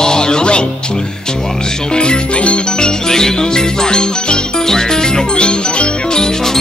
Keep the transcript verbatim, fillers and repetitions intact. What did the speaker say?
Why, I think that they right.